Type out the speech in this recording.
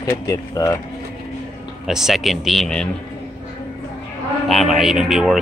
Could get a second demon. That might even be worth.